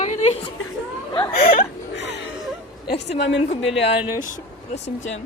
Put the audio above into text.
Já chci maminku Billie Eilish, prosím tě.